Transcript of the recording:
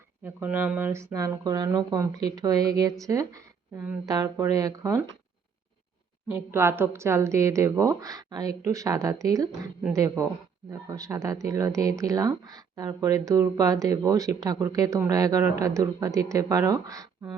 এখন আমার স্নান করানো কমপ্লিট হয়ে গেছে। তারপরে এখন একটু আতপ চাল দিয়ে দেব আর একটু সাদা তিল দেব। দেখো সাদা তিলও দিয়ে দিলাম। তারপরে দূর্বা দেব শিব ঠাকুরকে, তোমরা 11টা দূর্বা দিতে পারো।